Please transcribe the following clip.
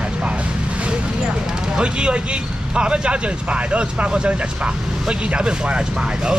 100。飞机飞机，哈，欲食就100，倒100块钱食100，飞机食变大来100，倒。